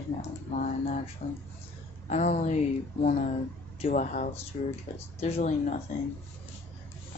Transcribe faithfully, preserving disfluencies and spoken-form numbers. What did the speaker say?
Never mind, actually. I don't really wanna do a house tour because there's really nothing.